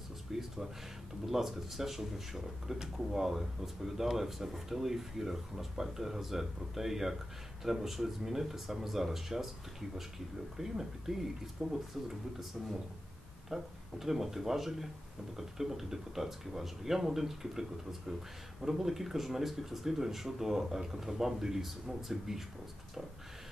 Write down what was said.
Суспільства, то, будь ласка, все, що ми вчора критикували, розповідали в себе в телеефірах, на шпальтах газет про те, як треба щось змінити, саме зараз час такий важкий для України, піти і спробувати це зробити самому. Так? Отримати важелі, наприклад, отримати депутатські важелі. Я вам один тільки приклад розповім. Ми робили кілька журналістських розслідувань щодо контрабанди лісу. Ну, це біч просто, так.